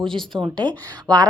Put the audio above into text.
పూజిస్తూ ఉంటే.